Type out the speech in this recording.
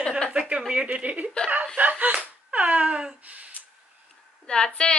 Of the community. That's it.